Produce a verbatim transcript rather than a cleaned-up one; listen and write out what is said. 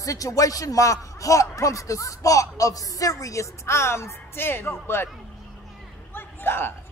Situation, my heart pumps the spark of serious times ten, but God.